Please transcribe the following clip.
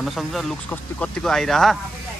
सक्नुहुन्छ लुक्स कतिको आइरह।